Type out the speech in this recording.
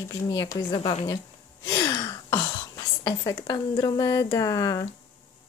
Brzmi jakoś zabawnie. O, Mass Effect Andromeda.